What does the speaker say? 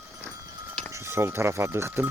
Şu sol tarafa dıktım.